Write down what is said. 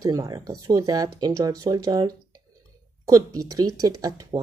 المعركة، so that injured soldiers could be treated at.